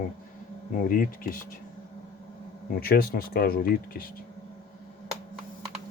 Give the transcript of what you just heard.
Ну, рідкість. Ну, чесно скажу, рідкість.